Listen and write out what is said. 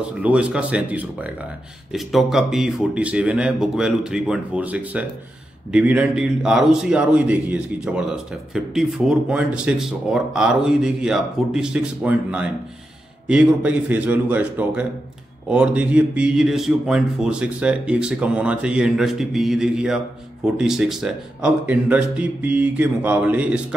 लो इसका 37 रुपए का है। स्टॉक का पी 47 है, बुक वैल्यू 3.46 है। Dividend yield ROC ROE देखिए इसकी जबरदस्त है 54.6 और ROE देखिए आप 46.9। 1 रुपए की फेस वैल्यू का स्टॉक है। और देखिए PEG ratio 0.46 है, एक से कम होना चाहिए। इंडस्ट्री पीई देखिए आप 46 है। अब इंडस्ट्री पीई के मुकाबले इसका